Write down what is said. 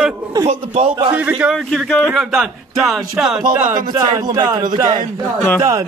Put the ball back. Keep it going, keep it going. Keep going, Dan, Dan, You should put the ball back on the table and make another game. Dan.